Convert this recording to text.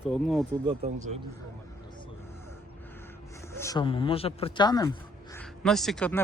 То воно туди там за горизонт красиво. Що, ми може протягнемо? У нас тільки одне.